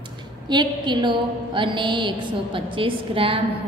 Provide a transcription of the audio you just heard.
1 kilo અને 125 ગ્રામ.